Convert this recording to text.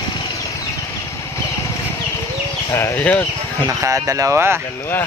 Ayos. Nakadalawa. Dalawa.